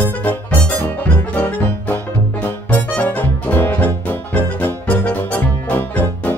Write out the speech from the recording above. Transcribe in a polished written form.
(no speech)